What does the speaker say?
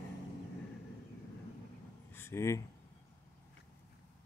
You see?